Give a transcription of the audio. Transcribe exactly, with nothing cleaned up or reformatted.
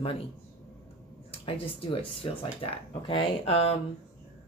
Money. I just do. It just feels like that. Okay. Um.